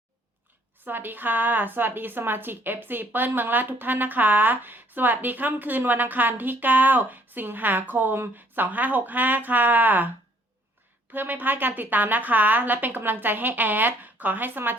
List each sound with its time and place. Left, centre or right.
0.9 s a woman's voice: right
11.1 s a woman's voice: right